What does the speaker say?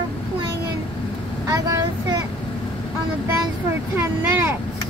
Playing and I gotta sit on the bench for 10 minutes.